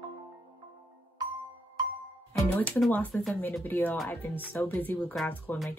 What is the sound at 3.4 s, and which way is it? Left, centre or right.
Speech, left.